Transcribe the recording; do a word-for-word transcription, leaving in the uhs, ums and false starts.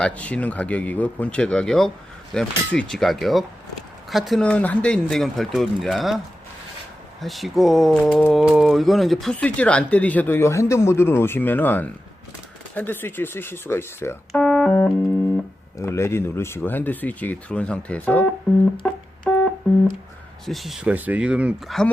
맞히는 가격이고요. 본체 가격, 그다음에 풋 스위치 가격. 카트는 한 대 있는데 이건 별도입니다. 하시고 이거는 이제 풋 스위치를 안 때리셔도 이 hand mode로 놓으시면은 hand 스위치를 쓰실 수가 있어요. Ready 누르시고 hand 스위치 들어온 상태에서 쓰실 수가 있어요. 지금 하모.